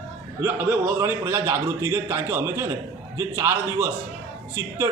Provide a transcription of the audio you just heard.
એટલે હવે વડોદરાની પ્રજા જાગૃત થઈ ગઈ, કારણ કે અમે છે ને જે 4 દિવસ 70.